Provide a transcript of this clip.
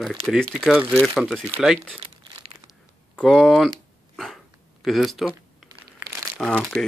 Características de Fantasy Flight. Con... ¿Qué es esto? Ah, ok.